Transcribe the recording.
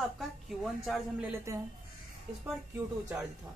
आपका Q1 charge हम ले लेते हैं, इस पर Q2 charge था।